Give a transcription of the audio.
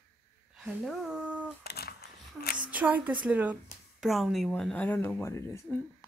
Hello. Let's try this little brownie one. I don't know what it is.